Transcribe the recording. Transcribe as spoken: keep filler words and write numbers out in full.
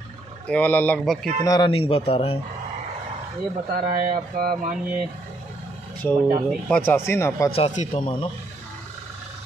ये वाला लगभग कितना रनिंग बता रहे हैं? ये बता रहा है आपका मानिए पचासी ना, पचासी तो मानो।